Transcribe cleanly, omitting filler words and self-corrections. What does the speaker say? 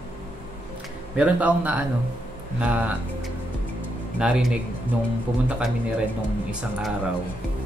Meron pa akong na narinig nung pumunta kami ni Ren nung isang araw.